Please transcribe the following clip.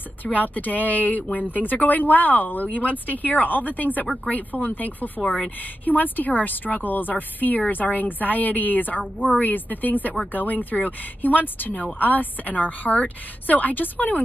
Throughout the day when things are going well. He wants to hear all the things that we're grateful and thankful for. And he wants to hear our struggles, our fears, our anxieties, our worries, the things that we're going through. He wants to know us and our heart. So I just want to